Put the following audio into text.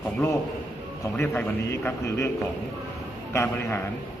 ของโลกของประเทศไทยวันนี้ครับคือเรื่องของ การบริหาร